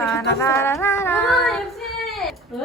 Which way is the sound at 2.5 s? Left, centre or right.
Centre.